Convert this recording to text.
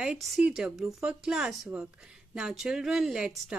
Write CW for classwork. Now children, let's start.